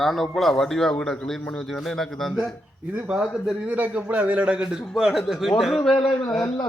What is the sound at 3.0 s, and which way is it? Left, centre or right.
Speech, centre.